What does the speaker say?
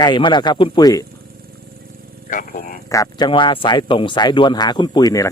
กล้มาแล้วครับคุณปุ้ย ครับผม กับจังหวะสายตรงสายด่วนหาคุณปุ้ยเนี่ยแหละ